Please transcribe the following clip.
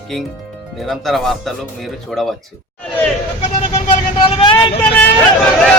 Breaking నిరంతర వార్తలు మీరు చూడవచ్చు. మొక్కజొన్న కొనుగోలు కేంద్రాలు వెంటనే.